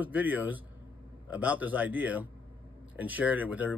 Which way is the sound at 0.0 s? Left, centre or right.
Centre.